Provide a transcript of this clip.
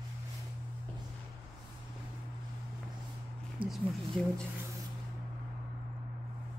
Здесь можно сделать.